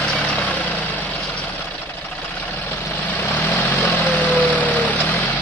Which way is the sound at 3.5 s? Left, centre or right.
Left.